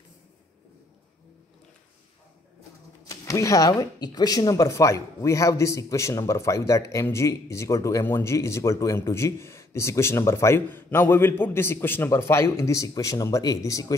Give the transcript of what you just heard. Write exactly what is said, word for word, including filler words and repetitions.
We have equation number five. We have this equation number five that M G is equal to M one G is equal to M two G. This equation number five. Now we will put this equation number five in this equation number A. This equation